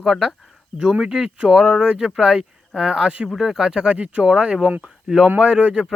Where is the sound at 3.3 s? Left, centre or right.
Centre; by 5.8 s right.